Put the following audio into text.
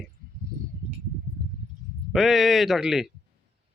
ए टाकली.